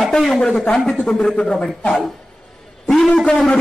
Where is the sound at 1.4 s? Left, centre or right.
Centre.